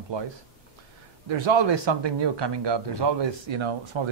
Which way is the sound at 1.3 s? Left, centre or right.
Right.